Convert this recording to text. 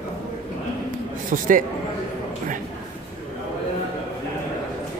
そして。